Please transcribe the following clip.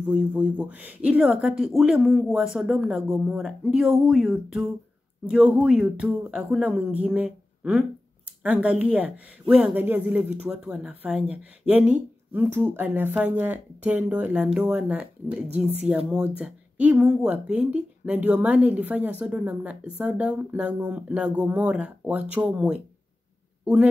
Hivyo hivyo. Ile wakati ule Mungu wa Sodom na Gomora ndio huyu tu, ndio huyu tu, hakuna mwingine. Angalia, we angalia zile vitu watu wanafanya. Yaani mtu anafanya tendo la ndoa na jinsia moja. Hii Mungu hapendi, na ndio maana ilifanya Sodom na Gomora wachomwe. Una